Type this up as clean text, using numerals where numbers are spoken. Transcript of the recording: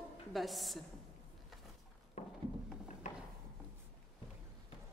Basse.